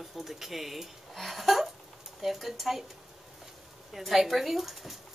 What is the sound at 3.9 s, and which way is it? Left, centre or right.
Speech, centre.